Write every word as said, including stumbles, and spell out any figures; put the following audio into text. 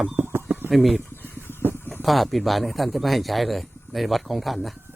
ไม่มี ผ้าปิดบาตรเนี่ยท่านจะไม่ให้ใช้เลย ในวัดของท่านนะ